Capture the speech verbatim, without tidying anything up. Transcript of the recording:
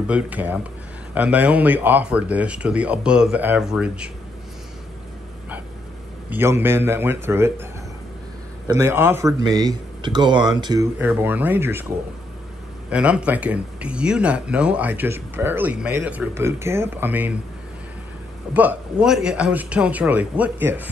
Boot camp, and they only offered this to the above average young men that went through it. And they offered me to go on to Airborne Ranger School. And I'm thinking, do you not know I just barely made it through boot camp? I mean, but what if, I was telling Charlie, what if?